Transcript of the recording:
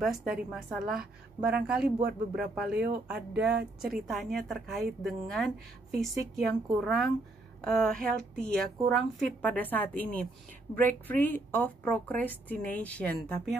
Bebas dari masalah. Barangkali buat beberapa Leo ada ceritanya terkait dengan fisik yang kurang healthy ya, kurang fit pada saat ini. Break free of procrastination. Tapi yang